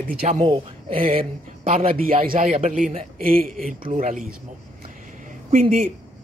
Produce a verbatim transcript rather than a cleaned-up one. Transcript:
Diciamo, eh, parla di Isaiah Berlin e il pluralismo. Quindi